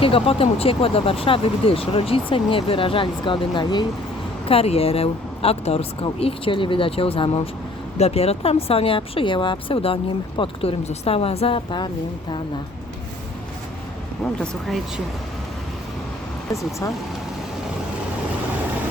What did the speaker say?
Potem uciekła do Warszawy, gdyż rodzice nie wyrażali zgody na jej karierę aktorską i chcieli wydać ją za mąż. Dopiero tam Sonia przyjęła pseudonim, pod którym została zapamiętana. Dobra, słuchajcie. Jezu, co?